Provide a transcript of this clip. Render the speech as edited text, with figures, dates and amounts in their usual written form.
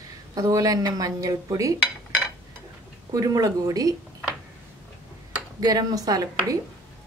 അതുപോലെ തന്നെ മഞ്ഞൾപ്പൊടി, കുരുമുളക് പൊടി, ഗരം മസാലപ്പൊടി.